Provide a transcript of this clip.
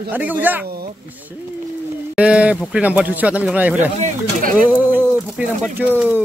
Ani ke uja. Pokri number 2-chi watna mijokna ikode. Oh, pokri number 2.